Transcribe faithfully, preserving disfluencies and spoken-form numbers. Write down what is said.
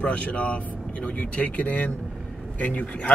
Brush it off. You know, you take it in and you.